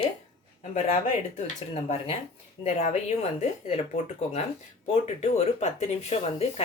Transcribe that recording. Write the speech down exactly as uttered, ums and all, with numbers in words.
நம்ம ரவை எடுத்து வச்சுருந்தோம் பாருங்கள், இந்த ரவையும் வந்து இதில் போட்டுக்கோங்க. போட்டுட்டு ஒரு பத்து நிமிஷம் வந்து.